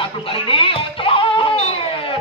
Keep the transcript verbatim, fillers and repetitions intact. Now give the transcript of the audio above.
Agung kali ini Oco.